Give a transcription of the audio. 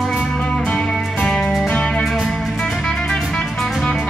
(no speech)